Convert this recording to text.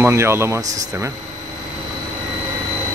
Yağlama sistemi.